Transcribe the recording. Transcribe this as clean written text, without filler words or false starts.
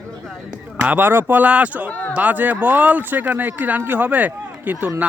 আবারও পলাশ, বাজে বল, সেখানে একটি রান কি হবে? কিন্তু না।